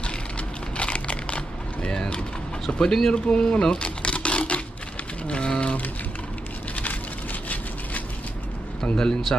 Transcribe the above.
Ayan. So pwede nyo rin pong tanggalin sa